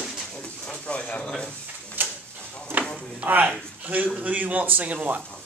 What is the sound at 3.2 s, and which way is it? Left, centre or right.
Speech, right.